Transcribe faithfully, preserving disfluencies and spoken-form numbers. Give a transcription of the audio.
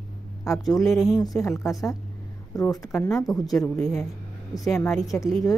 आप जो ले रहे हैं उसे हल्का सा रोस्ट करना बहुत ज़रूरी है। इससे हमारी चकली जो है।